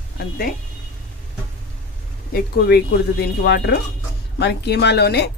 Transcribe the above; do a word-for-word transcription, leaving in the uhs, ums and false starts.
అంతే, ఎక్కువ వేయకూడదు దీనికి వాటరు. మన కీమాలోనే.